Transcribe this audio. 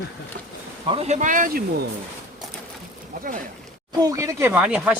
바로 해봐야지 뭐. 맞잖아요. 푹 이렇게 많이 하시.